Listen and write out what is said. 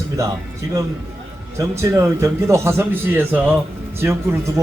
지금 정치는 경기도 화성시에서 지역구를 두고.